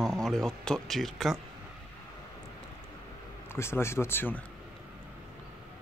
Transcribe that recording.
Le 8 circa. Questa è la situazione.